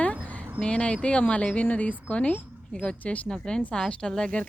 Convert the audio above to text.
నేనైతే ఇక మా లెవిన్ను తీసుకొని ఇక వచ్చేసిన ఫ్రెండ్స్ హాస్టల్ దగ్గర.